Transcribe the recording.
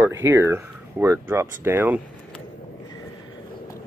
Here, where it drops down,